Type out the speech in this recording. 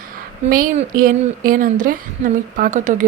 Main ಏನಂದರೆ ನಮಗೆ ಪಾಕ ತೆಗಿಯೋ.